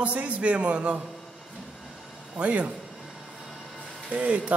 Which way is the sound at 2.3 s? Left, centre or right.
Right.